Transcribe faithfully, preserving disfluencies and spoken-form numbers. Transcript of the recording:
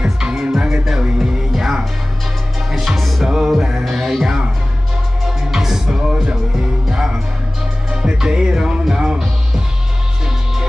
Like a deli, yeah. And she's so bad, yeah. And she's so jelly, yeah. That they don't know.